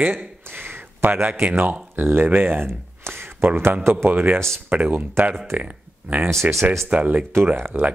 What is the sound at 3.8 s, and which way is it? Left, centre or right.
Speech, right.